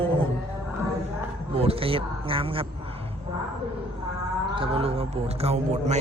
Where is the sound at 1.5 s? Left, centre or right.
Centre.